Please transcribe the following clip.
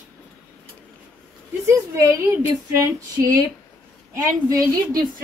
This is very different shape and very different.